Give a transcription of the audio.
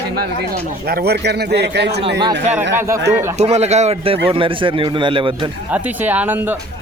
वर करण्यात काहीच नाही. तुम्हाला काय वाटतंय बोरणारे सर निवडून आल्याबद्दल? अतिशय आनंद.